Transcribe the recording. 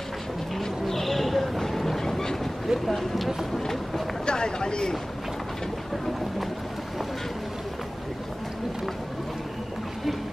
ضحك عليك.